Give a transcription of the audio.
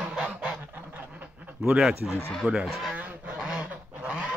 Гулять идите, гулять.